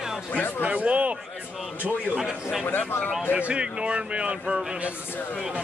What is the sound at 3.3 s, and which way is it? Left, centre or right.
Speech, right.